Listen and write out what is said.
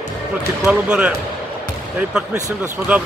Protiv Kolubare. Ja ipak mislim da smo dobro.